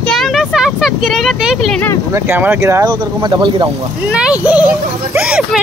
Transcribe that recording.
Camera साथ साथ गिरेगा, देख लेना। तूने कैमरा गिराया तो तेरे को मैं डबल गिराऊंगा। नहीं।